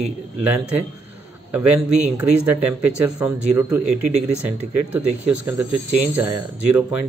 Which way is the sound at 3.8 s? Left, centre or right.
Right.